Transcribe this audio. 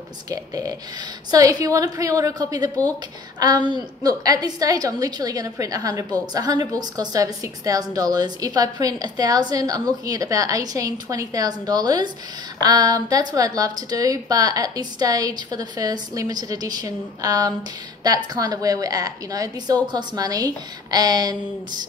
Us get there. So if you want to pre-order a copy of the book, look, at this stage I'm literally going to print 100 books. 100 books cost over $6,000. If I print 1,000, I'm looking at about $18,000, $20,000. That's what I'd love to do, but at this stage for the first limited edition, that's kind of where we're at. You know, this all costs money, and